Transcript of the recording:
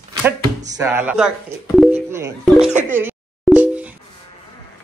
हट, साला।